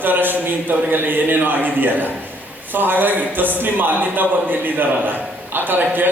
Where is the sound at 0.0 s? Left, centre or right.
Right.